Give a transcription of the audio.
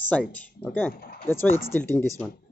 Side. Okay, that's why it's tilting this one.